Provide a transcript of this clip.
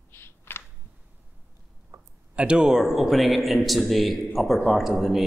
A door opening into the upper part of the nave.